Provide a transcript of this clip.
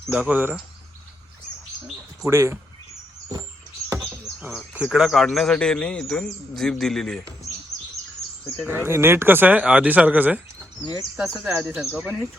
दाखव जरा पुढे ये. हा, खेकडा काढण्यासाठी यांनी इथून जीप दिलेली आहे. आणि नेट कसं आहे? आधीसारखंच आहे. नेट तसंच आहे आधीसारखं, पण हे.